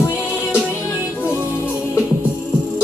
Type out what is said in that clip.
Ring, ring, ring.